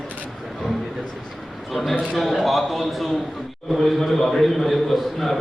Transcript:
So next potholes. Police వాళ్ళు already మా దగ్గరకు వస్తున్నారు.